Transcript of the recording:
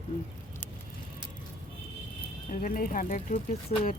Iben hi 100 rupees